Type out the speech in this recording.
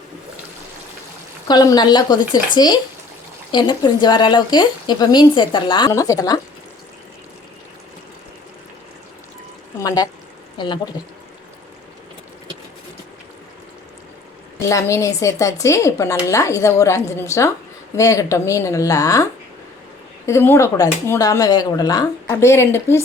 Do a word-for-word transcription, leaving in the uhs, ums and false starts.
குழம்பு நல்லா கொதிச்சிருச்சு. எண்ணெய் பிரிஞ்சு வர அளவுக்கு இப்போ மீன் சேர்த்துடலாம். சேர்த்துடலாம். மண்டை எல்லாம் போட்டுட்டு எல்லா மீனையும் சேர்த்தாச்சு. இப்போ நல்லா இதை ஒரு அஞ்சு நிமிஷம் வேகட்டும். மீன் நல்லா இது மூடக்கூடாது, மூடாமல் வேக விடலாம். அப்படியே ரெண்டு பீஸ்.